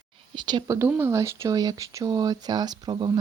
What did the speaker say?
І ще подумала, що якщо ця спроба в